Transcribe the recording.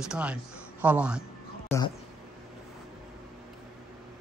Time. Hold on.